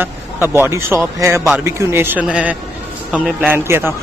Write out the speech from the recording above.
का body shop है, Barbeque Nation है, हमने प्लान किया था।